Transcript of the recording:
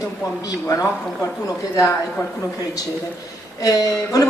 Un po' ambigua, no? Con qualcuno che dà e qualcuno che riceve. Volevo